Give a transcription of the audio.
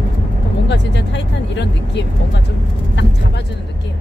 뭔가 진짜 타이트한 이런 느낌, 뭔가 좀 딱 잡아주는 느낌.